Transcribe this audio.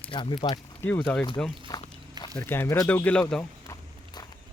आम्ही पाठी होता एकदम, तर कॅमेरा देऊ गेला होता.